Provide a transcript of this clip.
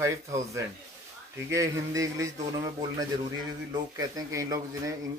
5000, ठीक है। हिंदी इंग्लिश दोनों में बोलना ज़रूरी है, क्योंकि लोग कहते हैं, कई लोग जिन्हें।